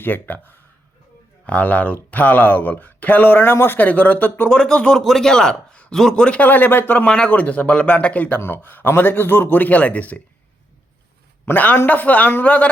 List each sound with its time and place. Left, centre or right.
0.0 s a man's voice: left
3.8 s speech: left
4.4 s a man's voice: centre
6.2 s speech: left
8.4 s a man's voice: left
11.4 s a man's voice: left